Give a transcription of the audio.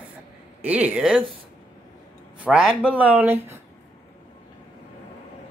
Is fried bologna.